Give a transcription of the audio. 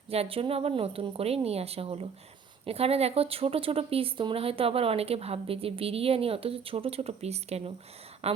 যার জন্য আবার নতুন করেই নিয়ে আসা হলো। এখানে দেখো ছোট ছোট পিস, তোমরা হয়তো আবার অনেকে ভাববে যে বিরিয়ানি অথচ ছোট ছোট পিস কেন?